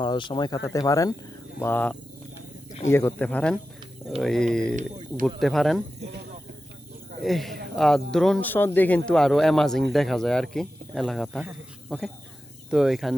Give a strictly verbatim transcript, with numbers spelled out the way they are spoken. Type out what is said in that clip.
সময় কাটাতে পারেন বা ইয়ে করতে পারেন, ওই ঘুরতে পারেন। এই ড্রোন শট দিয়ে কিন্তু আরও অ্যামাজিং দেখা যায় আর কি এলাকাটা। ওকে, তো এখানে।